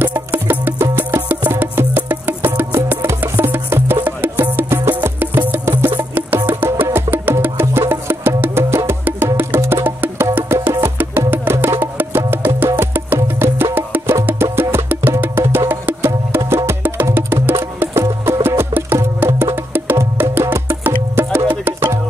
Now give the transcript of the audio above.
I'd rather just know.